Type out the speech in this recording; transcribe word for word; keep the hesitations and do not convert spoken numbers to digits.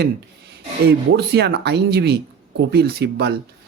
এই বর্ষিয়ান আইনজীবী কপিল সিব্বল।